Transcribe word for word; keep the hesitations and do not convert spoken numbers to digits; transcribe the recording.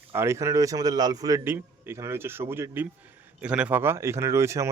আর এখানে রয়েছে আমাদের লাল ফুলের ডিম, এখানে রয়েছে সবুজের ডিম, এখানে ফাঁকা, এখানে রয়েছে আমাদের।